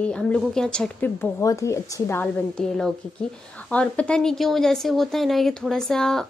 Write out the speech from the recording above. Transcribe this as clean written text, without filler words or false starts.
हम लोगों के यहाँ छठ पे बहुत ही अच्छी दाल बनती है लौकी की, और पता नहीं क्यों जैसे होता है ना कि थोड़ा सा।